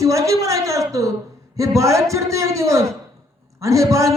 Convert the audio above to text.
शिवाजी म्हणायचं असतं. हे बाळच चिडतं एक दिवस आणि हे बाळ.